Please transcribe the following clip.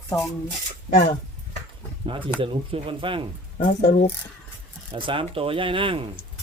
สอง จ้า เอาที่สรุปสู่เพิ่นฟัง เอาสรุป สามตัวยายนาง